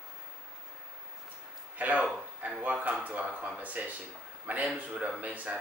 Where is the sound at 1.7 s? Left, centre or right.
Right.